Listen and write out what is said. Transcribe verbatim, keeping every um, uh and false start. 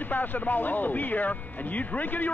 Paracetamol in the beer, and you drink it.